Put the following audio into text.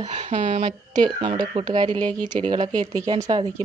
മറ്റ് നമ്മുടെ കൂട്ടുകാരിലേക്ക് ഈ ചെടികളൊക്കെ എത്തിക്കാൻ സാധിക്കും.